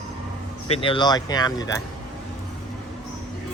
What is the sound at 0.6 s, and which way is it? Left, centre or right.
Speech, centre.